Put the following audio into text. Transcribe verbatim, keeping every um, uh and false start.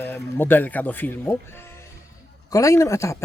modelka do filmu. Kolejnym etapem